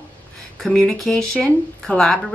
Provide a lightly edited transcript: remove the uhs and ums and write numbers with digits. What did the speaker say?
Communication, collaboration.